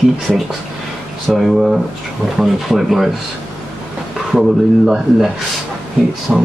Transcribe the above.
Heat sinks. So let's try and find a point where it's probably less heat sunk.